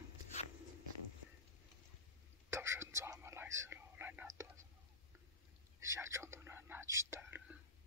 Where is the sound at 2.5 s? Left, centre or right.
Centre.